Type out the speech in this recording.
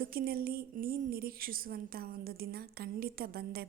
ಬದುಕಿನಲ್ಲಿ ನೀನು ನಿರೀಕ್ಷಿಸುವಂತಹ ಒಂದು ದಿನ ಖಂಡಿತ ಬಂದೇ.